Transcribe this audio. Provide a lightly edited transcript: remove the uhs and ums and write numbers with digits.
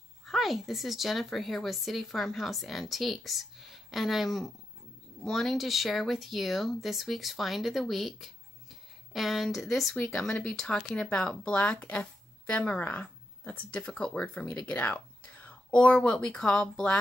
Hi, this is Jennifer here with City Farmhouse Antiques, and I'm wanting to share with you this week's find of the week. And this week I'm going to be talking about black ephemera. That's a difficult word for me to get out. Or what we call black